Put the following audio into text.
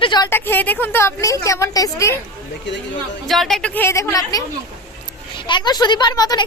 জলটা খেয়ে দেখুন তো আপনি কেমন টেস্টি। জলটা একটু খেয়ে দেখুন আপনি, একদম সুদীপার মতন।